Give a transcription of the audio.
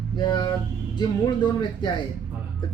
जे मूळ दोन व्यक्ती आहेत. तर.